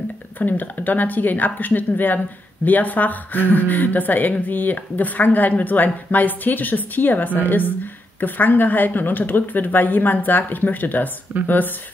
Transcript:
Von dem Donnertiger ihn abgeschnitten werden, mehrfach, dass er irgendwie gefangen gehalten wird, so ein majestätisches Tier, was er ist, gefangen gehalten und unterdrückt wird, weil jemand sagt, ich möchte das. Das